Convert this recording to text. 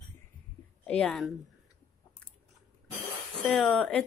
Ayan. So,